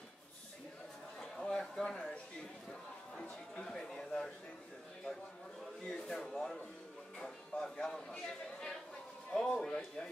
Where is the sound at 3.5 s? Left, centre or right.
Centre.